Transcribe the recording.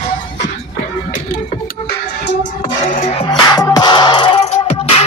(no speech)